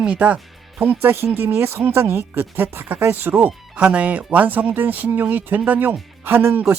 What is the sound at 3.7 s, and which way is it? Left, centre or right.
Speech, right.